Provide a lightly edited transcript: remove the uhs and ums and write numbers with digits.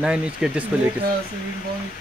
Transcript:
9 inch के display के।